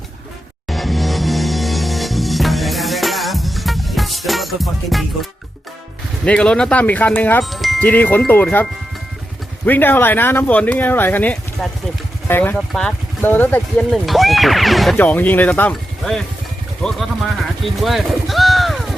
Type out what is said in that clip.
It's the motherfucking Eagle. นี่ก็รถน้าตั้มอีกคันหนึ่งครับ GD ขนตูดครับ วิ่งได้เท่าไหร่นะน้ำฝนวิ่งได้เท่าไหร่คันนี้ 80 แพงนะ สปาร์คโดนตั้งแต่เกียร์หนึ่ง กระจอกจริงเลยตาตั้ม เฮ้ยรถเขาทำมาหากินเว้ย